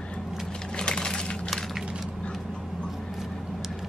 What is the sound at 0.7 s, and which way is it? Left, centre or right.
Crushing, left.